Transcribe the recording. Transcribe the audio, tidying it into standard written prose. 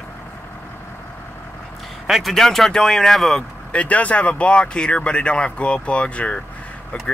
Heck, the dump truck don't even have a, it does have a block heater, but it don't have glow plugs or a